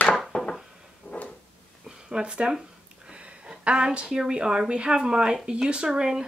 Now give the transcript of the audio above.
That's them. And here we are. We have my Eucerin